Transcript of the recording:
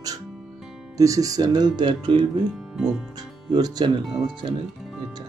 This is channel that will be moved. Your channel, আমার channel এটা।